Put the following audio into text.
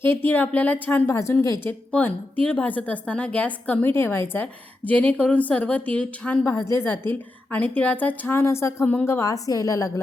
हे तीळ आपल्याला छान भाजून घ्यायचेत, पण तीळ भाजत असताना गॅस कमी ठेवायचा आहे, जेणेकरून सर्व तीळ छान भाजले जातील आणि तिळाचा छान असा खमंग वास यायला लागला.